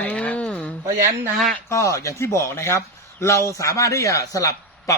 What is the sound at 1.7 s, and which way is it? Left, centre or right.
Speech, left.